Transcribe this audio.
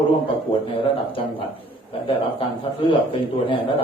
ร่วมประกวดในระดับจังหวัด และได้รับการคัดเลือกเป็นตัวแทนระดับ